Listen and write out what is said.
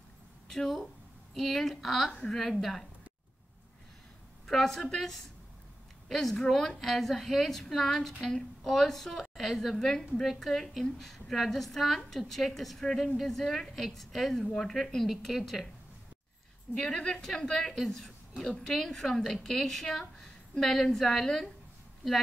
to yield a red dye. Prosopis is grown as a hedge plant and also as a windbreaker in Rajasthan to check spreading desert, acts as water indicator. Durable timber is obtained from the Acacia, Melanxylon,